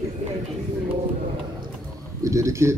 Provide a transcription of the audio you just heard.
We dedicate